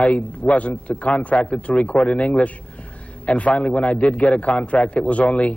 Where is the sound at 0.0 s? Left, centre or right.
Left.